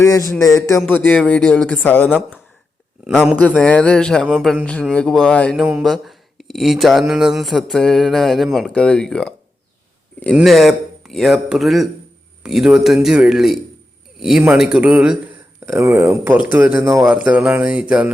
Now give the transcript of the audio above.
ന്റെ ഏറ്റവും പുതിയ വീഡിയോയിലേക്ക് സ്വാഗതം. നമുക്ക് നേരെ ക്ഷേമ പെൻഷനിലേക്ക് പോകാം. അതിനു മുമ്പ് ഈ ചാനലൊന്ന് സബ്സ്ക്രൈബ് ചെയ്യുന്ന കാര്യം മറക്കാതിരിക്കുക. ഇന്ന് ഏപ്രിൽ 25 വെള്ളി. ഈ മണിക്കൂറുകളിൽ പുറത്തു വരുന്ന വാർത്തകളാണ് ഈ ചാനൽ.